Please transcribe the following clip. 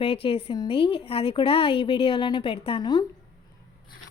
చేసింది. అది కూడా ఈ వీడియోలోనే పెడతాను.